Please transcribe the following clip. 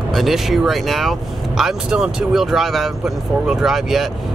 an issue right now. I'm still in two-wheel drive. I haven't put in four-wheel drive yet.